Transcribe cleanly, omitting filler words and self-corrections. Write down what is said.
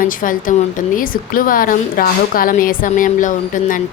మంచి ఫలితం ఉంటుంది. శుక్రవారం రాహుకాలం ఏ సమయంలో ఉంటుందంటే.